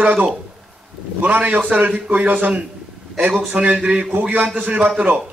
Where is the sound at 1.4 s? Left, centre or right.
Right.